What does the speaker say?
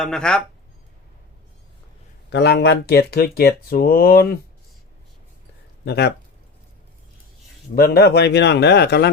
มนะครับ กำลังวัน7คือ70นะครับ เบิ่งเด้อพ่อพี่น้องเด้อกำลัง